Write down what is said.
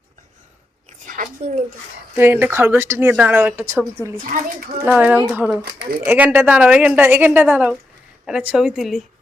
তুমি এখানটা খরগোশটা নিয়ে দাঁড়াও, একটা ছবি তুলি। না, এরকম ধরো, এখানটা দাঁড়াও, এখানটা দাঁড়াও, একটা ছবি তুলি।